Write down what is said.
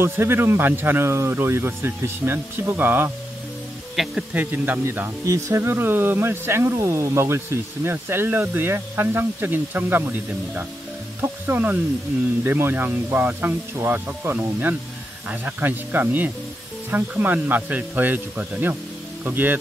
쇠비름 반찬으로 이것을 드시면 피부가 깨끗해진답니다. 이 쇠비름을 생으로 먹을 수 있으며 샐러드의 환상적인 첨가물이 됩니다. 톡 쏘는 레몬향과 상추와 섞어 놓으면 아삭한 식감이 상큼한 맛을 더해 주거든요. 거기에